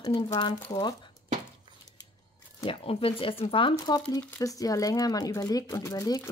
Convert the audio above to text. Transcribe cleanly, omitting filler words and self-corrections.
In den Warenkorb. Ja, und wenn es erst im Warenkorb liegt, wisst ihr ja länger, man überlegt und überlegt.